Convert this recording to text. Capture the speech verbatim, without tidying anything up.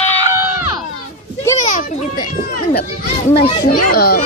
Give me that freaking thing. I'm gonna mess you up.